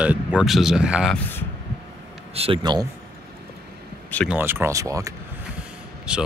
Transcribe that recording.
It works as a half signalized crosswalk. So